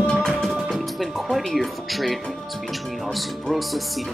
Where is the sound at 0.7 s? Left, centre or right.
Centre.